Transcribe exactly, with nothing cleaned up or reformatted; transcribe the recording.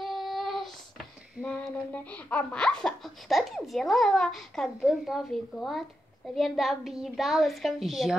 На-на-на. А Маша, что ты делала, как был Новый год? Наверное, объедалась конфетами. Я.